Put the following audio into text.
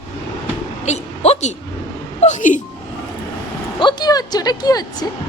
এই ও কি, ও কি, ও কি হচ্ছে, ওটা কি হচ্ছে?